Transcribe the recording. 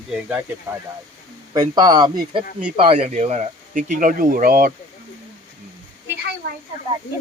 เองได้เก็บขายได้ เป็นป้ามีแค่มีป้าอย่างเดียวนะจริงๆเราอยู่รอด ที่ให้ไว้ค่ะแบบนี้